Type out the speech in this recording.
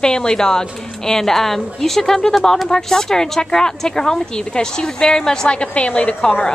Family dog. And you should come to the Baldwin Park shelter and check her out and take her home with you, because she would very much like a family to call her